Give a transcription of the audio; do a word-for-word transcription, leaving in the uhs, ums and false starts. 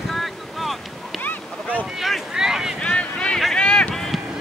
Have a go.